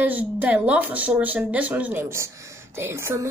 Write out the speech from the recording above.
Dilophosaurus, and this one's name's the infamous.